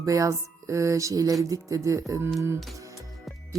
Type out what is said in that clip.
Beyaz şeyleri dik dedi.